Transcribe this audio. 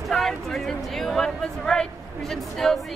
Time to do what was right, we should still see.